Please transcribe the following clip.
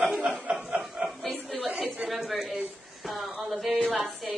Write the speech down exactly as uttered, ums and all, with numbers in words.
Basically, what kids remember is uh, on the very last day.